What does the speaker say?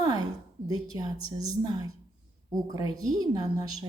Знай, дитяце, знай, Україна наша.